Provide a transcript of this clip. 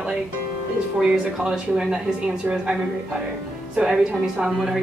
Like his 4 years of college, he learned that his answer was, "I'm a great putter." So every time he saw him, "What are